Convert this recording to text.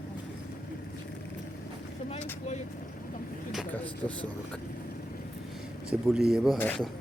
Така 140. Цибулі є багато.